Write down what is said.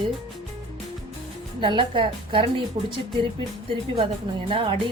நல்லா கரண்டியை பிடிச்சி திருப்பி திருப்பி வதக்கணும். ஏன்னா அடி.